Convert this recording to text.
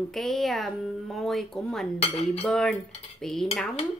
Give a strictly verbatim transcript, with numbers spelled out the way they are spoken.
Cái um, môi của mình bị burn, bị nóng.